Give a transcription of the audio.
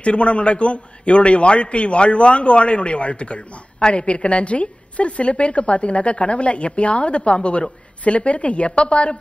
திருமணம் நடக்கும். இவருடைய வாழ்க்கை வாழ்வாங்கு வாழ என்னுடைய வாழ்த்துக்கள். அழைப்பிற்கு நன்றி சார். சில பேருக்கு பாத்தீங்கன்னாக்கா கனவுல எப்பயாவது பாம்பு வரும், சில பேருக்கு எப்ப பாரு.